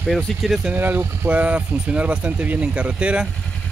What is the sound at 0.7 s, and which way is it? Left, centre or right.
Speech, right.